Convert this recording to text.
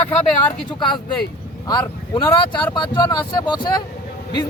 খাবে, আর কিছু কাজ নেই। আর ওনারা 4-5 জন আসে বসে।